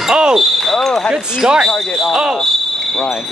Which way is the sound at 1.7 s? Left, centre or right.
Centre.